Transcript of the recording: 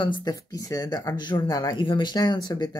Te wpisy do Art Journala i wymyślając sobie te